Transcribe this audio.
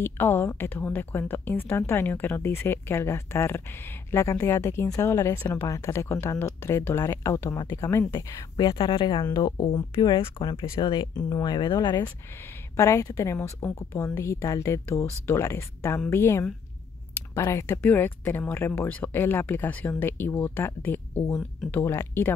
All. Esto es un descuento instantáneo que nos dice que al gastar la cantidad de $15 se nos van a estar descontando $3 automáticamente. Voy a estar agregando un Purex con el precio de $9. Para este tenemos un cupón digital de $2. También para este Purex tenemos reembolso en la aplicación de Ibotta de $1. Y